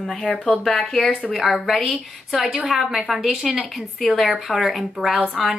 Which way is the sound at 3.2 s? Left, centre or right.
Centre.